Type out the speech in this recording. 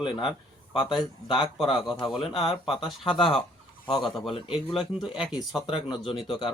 বলেন, আর পাতায় দাগ পড়ার কথা বলেন, আর পাতা সাদা হওয়ার কথা বলেন, এগুলা কিন্তু একই ছত্রাকজনিত কারণ।